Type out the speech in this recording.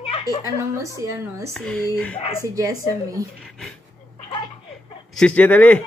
I-ano mo si Jessamy. Sis Jetali.